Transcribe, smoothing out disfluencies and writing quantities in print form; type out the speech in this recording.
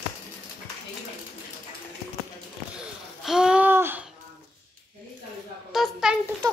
Tosta.